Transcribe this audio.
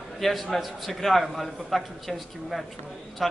Pierwszy mecz przegrałem, ale po takim ciężkim meczu.